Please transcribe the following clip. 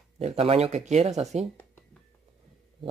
Del tamaño que quieras, así.